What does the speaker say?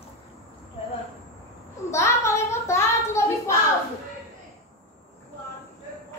Não dá pra levantar, tu dá me pausa.